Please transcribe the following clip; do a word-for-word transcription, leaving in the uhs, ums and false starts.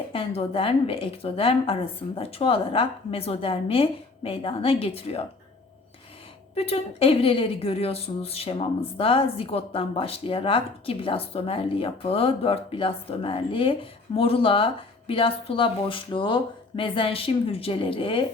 Endoderm ve ektoderm arasında çoğalarak mezodermi meydana getiriyor. Bütün evreleri görüyorsunuz şemamızda. Zigottan başlayarak iki blastomerli yapı, dört blastomerli, morula, blastula boşluğu, mezenşim hücreleri.